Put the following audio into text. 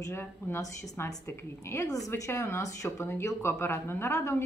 Вже у нас 16 квітня. Як зазвичай, у нас щопонеділку апаратна нарада у